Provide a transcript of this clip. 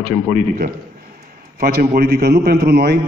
Facem politică. Facem politică nu pentru noi,